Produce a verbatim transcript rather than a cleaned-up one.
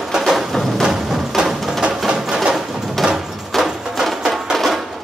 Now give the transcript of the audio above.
(no speech)